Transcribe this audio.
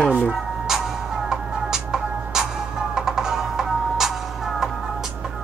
Family.